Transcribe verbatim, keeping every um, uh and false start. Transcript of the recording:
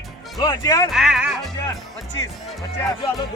दो हजार. हाँ, हाँ. दो हजार. पच्चीस, पचास.